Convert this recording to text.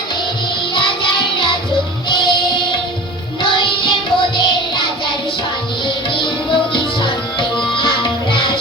এই রাজার রাজত্বে, নইলে মোদের রাজার সনে মিলব কি ছন্দে। আমরা।